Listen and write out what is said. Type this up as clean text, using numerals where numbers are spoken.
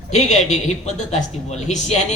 ठीक आहे, ठीक आहे. ही पद्धत असते बोल ही शहाणी.